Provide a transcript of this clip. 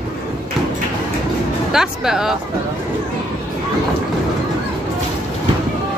That's better. That's better.